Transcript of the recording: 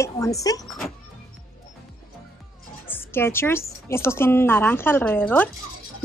11. Skechers. Estos tienen naranja alrededor.